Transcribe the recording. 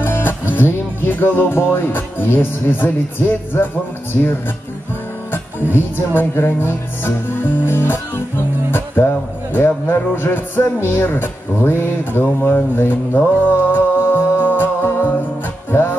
В дымке голубой, если залететь за пунктир видимой границы, там и обнаружится мир, выдуманный мной. Там.